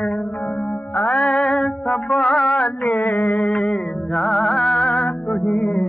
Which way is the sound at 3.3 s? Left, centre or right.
Centre.